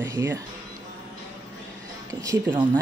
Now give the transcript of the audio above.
Here. Keep it on that.